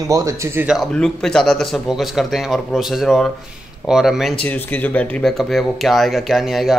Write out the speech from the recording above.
बहुत अच्छी चीज़ है। अब लुक पे ज़्यादातर सब फोकस करते हैं और प्रोसेसर और मेन चीज़ उसकी जो बैटरी बैकअप है वो क्या आएगा क्या नहीं आएगा।